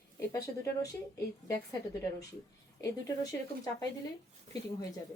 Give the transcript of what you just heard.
এই পাশে দুটো রশি, এই ব্যাক সাইডে দুটো রশি, এই দুটো রশি এরকম চাপাই দিলেই ফিটিং হয়ে যাবে।